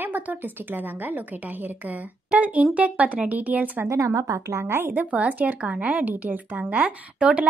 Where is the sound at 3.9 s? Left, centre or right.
Right.